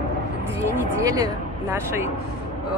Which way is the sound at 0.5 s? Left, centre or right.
Centre.